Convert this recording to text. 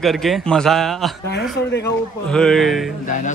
करके मजा आया। डायनासोर देखा वो।